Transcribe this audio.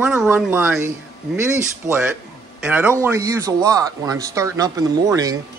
I'm going to run my mini split, and I don't want to use a lot when I'm starting up in the morning.